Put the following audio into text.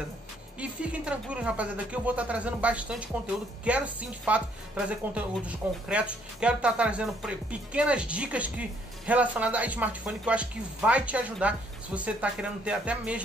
E fiquem tranquilos, rapaziada, que eu vou estar trazendo bastante conteúdo. Quero sim, de fato, trazer conteúdos concretos. Quero estar trazendo pequenas dicas relacionadas a smartphone que eu acho que vai te ajudar se você está querendo ter até mesmo.